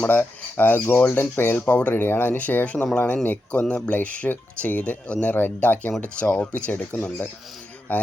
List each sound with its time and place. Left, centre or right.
0.1 s a man's voice: left